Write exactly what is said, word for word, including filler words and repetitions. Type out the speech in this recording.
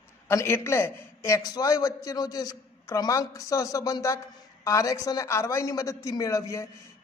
અને એટલે x Y વચ્ચેનો જે ક્રમાંક સહસંબંધાંક આર એક્સ અને આર વાયની મદદથી મેળવીએ.